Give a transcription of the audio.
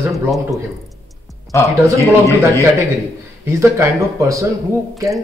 Doesn't belong to him. He doesn't belong to that category. He's the kind of person who can